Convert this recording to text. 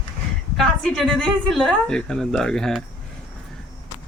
কাশি টেনে দিয়েছিল। এখানে দাগ, হ্যাঁ।